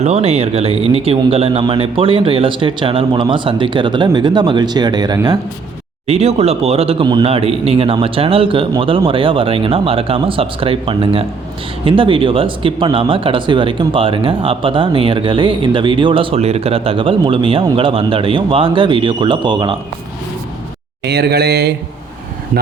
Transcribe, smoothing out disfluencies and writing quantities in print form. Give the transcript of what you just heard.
Hello நேயர்களே, இன்றைக்கி உங்களை நம்ம Napoleon real estate channel மூலமாக சந்திக்கிறதுல மிகுந்த மகிழ்ச்சி அடைகிறேங்க. வீடியோக்குள்ளே போகிறதுக்கு முன்னாடி நீங்கள் நம்ம சேனலுக்கு முதல் முறையாக வர்றீங்கன்னா மறக்காமல் சப்ஸ்கிரைப் பண்ணுங்கள். இந்த வீடியோவை ஸ்கிப் பண்ணாமல் கடைசி வரைக்கும் பாருங்கள். அப்போ தான் நேயர்களே இந்த வீடியோவில் சொல்லியிருக்கிற தகவல் முழுமையாக உங்களை வந்தடையும். வாங்க வீடியோக்குள்ளே போகலாம். நேயர்களே.